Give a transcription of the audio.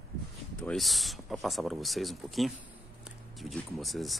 Então é isso, só para passar para vocês um pouquinho, dividir com vocês.